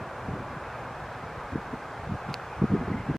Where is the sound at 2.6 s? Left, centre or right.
Centre.